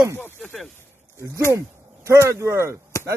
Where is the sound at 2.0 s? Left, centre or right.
Right.